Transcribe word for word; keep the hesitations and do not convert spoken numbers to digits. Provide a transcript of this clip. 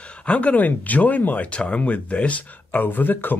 I'm going to enjoy my time with this over the coming.